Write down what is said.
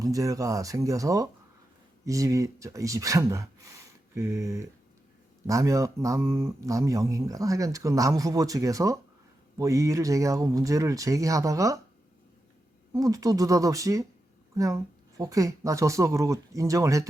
문제가 생겨서 22, 22란다. 그 남영인가? 하여간 그 남 후보 측에서 뭐 이의를 제기하고 문제를 제기하다가 뭐 또 느닷없이 그냥 오케이, 나 졌어 그러고 인정을 했.